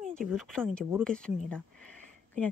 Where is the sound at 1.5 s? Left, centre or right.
Centre.